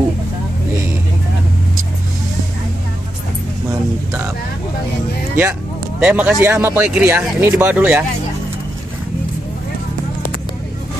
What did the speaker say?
Nih. Mantap. Ya, Teh makasih ya, maaf pakai kiri ya. Ini dibawa dulu ya.